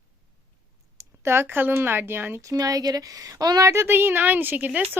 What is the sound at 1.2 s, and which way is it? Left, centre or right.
A woman's voice, right.